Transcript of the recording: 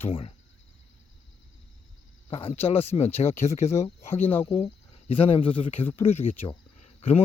그러니까 안 잘랐으면 제가 계속해서 확인하고 이산화염소수를 계속 뿌려주겠죠. 그러면.